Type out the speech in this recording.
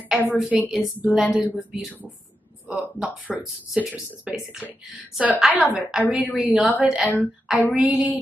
Everything is blended with beautiful, not fruits, citruses basically. So I love it. I really, really love it, and I really